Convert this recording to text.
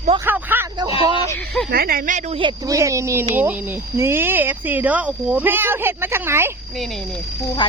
บ่เข้าข้างเจ้าของ ไหนไหนแม่ดูเห็ด ดูเห็ด นี่ นี่ นี่ นี่ นี่ เอฟซีเด้อ โอ้โห แม่เอาเห็ดมาจากไหน นี่ นี่ นี่ ภูผา